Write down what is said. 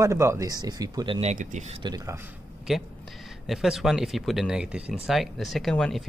What about this if we put a negative to the graph? Okay, the first one, if you put the negative inside. The second one, if